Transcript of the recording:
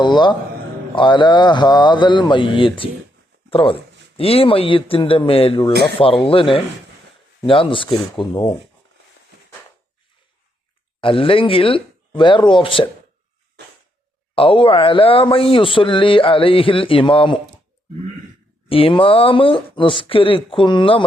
അലാ ഹാദൽ മയ്യത്തി, ഇത്ര മതി. ഈ മയ്യത്തിന്റെ മേലുള്ള ഫർളിനെ ഞാൻ നിസ്കരിക്കുന്നു. അല്ലെങ്കിൽ വേറൊരു ഓപ്ഷൻ, ഔ അലാ മൻ യുസല്ലി അലൈഹിൽ ഇമാമു, ഇമാമ് നിസ്കരിക്കുന്ന.